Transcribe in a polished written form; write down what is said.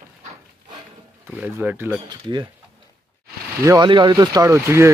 तो guys battery लग चुकी है। ये वाली गाड़ी तो स्टार्ट हो चुकी है।